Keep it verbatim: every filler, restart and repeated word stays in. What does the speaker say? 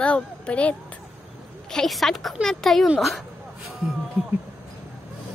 Preto. Quem sabe como é tá aí o nome.